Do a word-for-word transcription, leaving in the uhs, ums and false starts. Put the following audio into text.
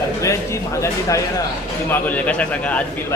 सगळ्यांची महागातली थाळी आहे ना, ती मागवली आहे. कशा सांगा, आज बिल.